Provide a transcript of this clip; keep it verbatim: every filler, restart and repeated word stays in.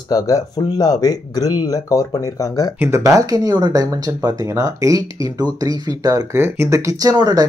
ஃபுல்லாவே கிரில்ல கவர் பண்ணிருக்காங்க. இந்த பால்கனியோட டைமென்ஷன் பாத்தீங்கன்னா eight into three ஃபீட்டா இருக்கு. இந்த கிச்சனோட.